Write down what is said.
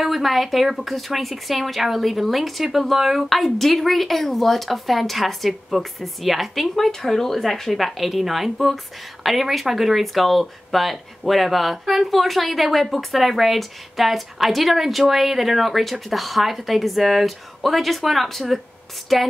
With my favorite books of 2016, which I will leave a link to below. I did read a lot of fantastic books this year. I think my total is actually about 89 books. I didn't reach my Goodreads goal, but whatever. Unfortunately, there were books that I read that I did not enjoy, they did not reach up to the hype that they deserved, or they just weren't up to the standard.